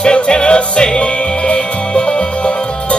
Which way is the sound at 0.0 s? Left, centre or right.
Left.